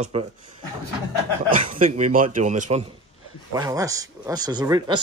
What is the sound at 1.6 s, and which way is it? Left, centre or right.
Speech, right.